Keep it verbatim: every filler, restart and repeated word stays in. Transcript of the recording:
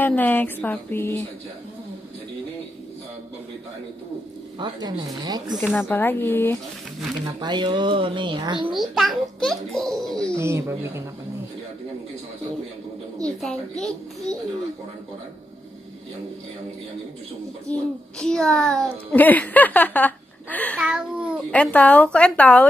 Next, Papi. Jadi ini uh, pemberitaan itu. Oke, next. Bikin apa lagi? Bikin apa yo nih ya? Ini tangkeki. Nih, Papi bikin apa nih? Jadi artinya mungkin salah satu yang kemudian memberitakan itu adalah koran-koran yang yang yang ini justru memperkuat. Cincin. Tahu. En tahu, kok en tahu?